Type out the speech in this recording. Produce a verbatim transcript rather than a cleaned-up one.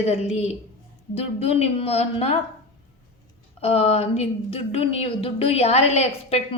ದಲ್ಲಿ ದುಡ್ಡು ನಿಮ್ಮನ್ನು ದುಡ್ಡು ನೀವು ದುಡ್ಡು ಯಾರೆಲ್ಲ ಎಕ್ಸ್ಪೆಕ್ಟ್.